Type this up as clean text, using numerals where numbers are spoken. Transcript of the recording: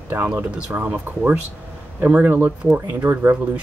Downloaded this ROM, of course, and we're going to look for Android